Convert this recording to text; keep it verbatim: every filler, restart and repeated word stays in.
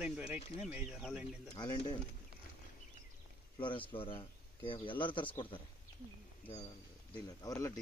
Holland ವೆರೈಟಿನೇ major ಹಾಲೆಂಡಿಂದ. Holland, Florence flora, K F ಎಲ್ಲರೂ ತರಿಸ್ಕೊಡ್ತಾರೆ dealer ಅವರೆಲ್ಲ.